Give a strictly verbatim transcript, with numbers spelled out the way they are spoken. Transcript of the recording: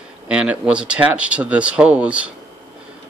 And it was attached to this hose.